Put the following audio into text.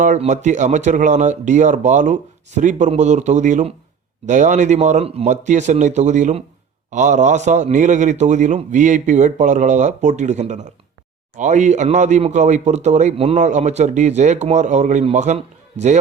முன்னாள் மத்திய அமைச்சர்களான DR Balu Sriperumbudur தொகுதியிலும், தயாநிதி மாறன் மத்திய சென்னை தொகுதியிலும், ஆ. ராசா நீலகிரி தொகுதியிலும் VIP வேட்பாளர்களாக போட்டியிடுகின்றனர். அஇஅதிமுகவை பொறுத்தவரை முன்னாள் அமைச்சர் டி. ஜெயக்குமார் அவர்களின் மகன்.